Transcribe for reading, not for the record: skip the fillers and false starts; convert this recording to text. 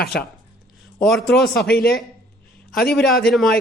ഭാഷ. ഓർത്തഡോക്സ് സഭയിലെ അതിപുരാതനമായ.